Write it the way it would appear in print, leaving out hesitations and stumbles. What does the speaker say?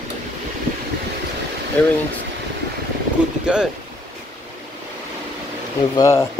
Everything's good to go. We've